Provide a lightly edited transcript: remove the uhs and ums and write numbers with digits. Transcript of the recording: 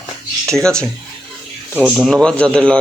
ঠিক আছে? তো ধন্যবাদ যাদের।